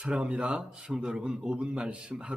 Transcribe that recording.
사랑합니다. 성도 여러분, 5분 말씀 하루.